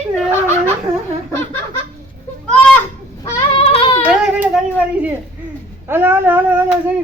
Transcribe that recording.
તારી વારી છે. હાલો હાલો હાલો હાલો.